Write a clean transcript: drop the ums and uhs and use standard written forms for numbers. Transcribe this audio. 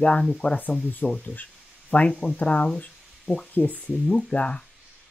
No coração dos outros. Vai encontrá-los, porque esse lugar.